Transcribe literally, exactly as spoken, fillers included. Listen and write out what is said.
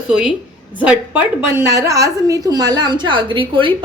रसोई. झटपट बनणारं आज मी तुम्हाला आमच्या आगरी कोळी.